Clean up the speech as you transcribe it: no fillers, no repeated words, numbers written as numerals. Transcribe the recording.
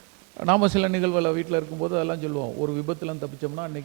நாம் சில நிகழ்வுகளை வீட்டில் இருக்கும்போது அதெல்லாம் சொல்லுவோம். ஒரு விபத்துலாம் தப்பிச்சோம்னா அன்றைக்கி.